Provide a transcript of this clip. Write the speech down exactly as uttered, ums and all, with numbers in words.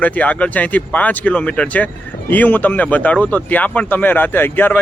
આગળ છે, અહીંથી પાંચ કિલોમીટર છે, એ હું તમને બતાડું. તો ત્યાં પણ તમે રાતે અગિયાર.